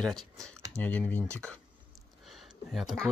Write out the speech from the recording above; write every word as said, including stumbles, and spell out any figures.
Ни один винтик. Я такой.